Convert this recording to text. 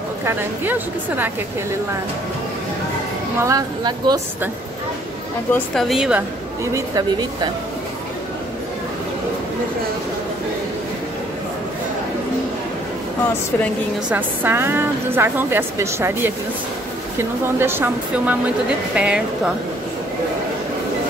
O caranguejo, que será que é aquele lá? Uma lagosta. Lagosta viva. Vivita, vivita. Ó, os franguinhos assados. Ah, vamos ver as peixarias que não vão deixar filmar muito de perto, ó.